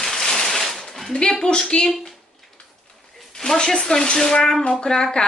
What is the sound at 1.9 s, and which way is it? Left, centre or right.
Speech, centre.